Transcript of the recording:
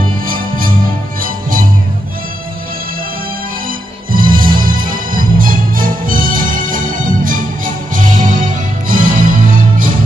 (no speech)